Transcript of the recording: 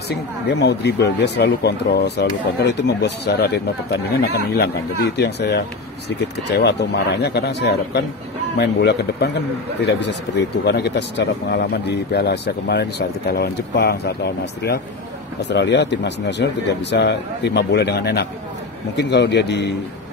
Dia mau dribble, dia selalu kontrol, itu membuat secara ritme pertandingan akan hilang kan. Jadi itu yang saya sedikit kecewa atau marahnya, karena saya harapkan main bola ke depan kan tidak bisa seperti itu. Karena kita secara pengalaman di Piala Asia kemarin saat kita lawan Jepang, saat lawan Australia, tim nasional tidak bisa terima bola dengan enak. Mungkin kalau dia di